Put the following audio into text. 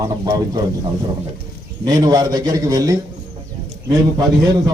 మనం భావించవలసిన అవసరం ఉన్నది. నేను వారి దగ్గరికి వెళ్ళి మేము 15